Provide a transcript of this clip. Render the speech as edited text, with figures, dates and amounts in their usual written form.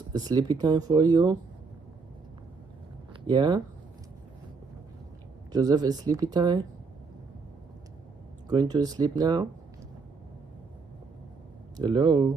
Sleepy time for you? Yeah? Joseph, it's sleepy time? Going to sleep now? Hello?